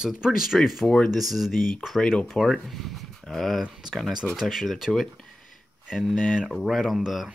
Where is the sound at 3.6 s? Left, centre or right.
Centre.